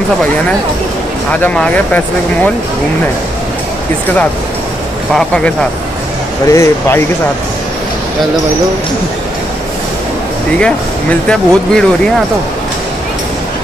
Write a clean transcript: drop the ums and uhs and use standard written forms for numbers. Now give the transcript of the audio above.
सब भैया ने आज हम आ गए पैसिफिक मॉल घूमने। किसके साथ? पापा के साथ, अरे भाई के साथ। चलो भाई लोग ठीक है, मिलते हैं। बहुत भीड़ हो रही है यहाँ तो।